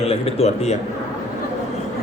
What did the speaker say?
เลยที่ไปตรวจพี่อะ